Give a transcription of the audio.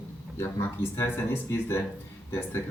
Yapmak isterseniz biz de destek.